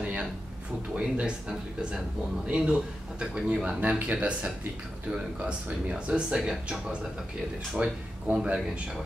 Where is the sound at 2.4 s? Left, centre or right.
Centre.